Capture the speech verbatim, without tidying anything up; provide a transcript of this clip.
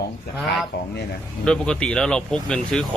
ของขายของเนี่ยนะ โดยปกติแล้วเราพกเงินซื้อของ